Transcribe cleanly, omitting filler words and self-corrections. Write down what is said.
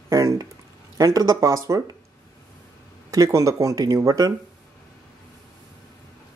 and enter the password. Click on the continue button.